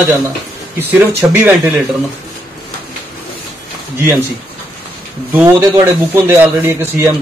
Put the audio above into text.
चाह्न्नां कि सिर्फ 26 वेंटिलेटर न जीएमसी, दो ते थुआढ़े बुक होंदे ऑलरेडी, इक सीएम।